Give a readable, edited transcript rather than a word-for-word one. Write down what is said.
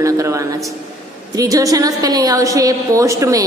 કરવાના છે. ત્રીજો શેનો સ્પેલિંગ આવશે? પોસ્ટમેન.